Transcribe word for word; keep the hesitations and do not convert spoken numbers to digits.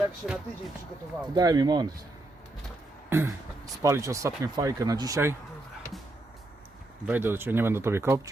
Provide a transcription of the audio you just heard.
Jak się na tydzień przygotowałem. Daj mi moment. Spalić ostatnią fajkę na dzisiaj. Wejdę do ciebie, nie będę tobie kopć.